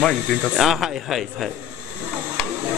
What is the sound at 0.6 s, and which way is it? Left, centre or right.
Speech, centre.